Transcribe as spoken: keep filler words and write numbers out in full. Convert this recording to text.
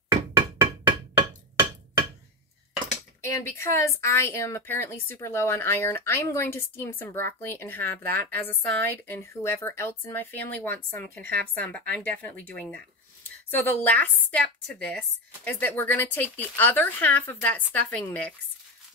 And because I am apparently super low on iron, I'm going to steam some broccoli and have that as a side, and whoever else in my family wants some can have some, but I'm definitely doing that. So the last step to this is that we're gonna take the other half of that stuffing mix.